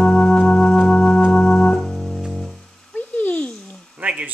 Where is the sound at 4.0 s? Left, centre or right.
Right.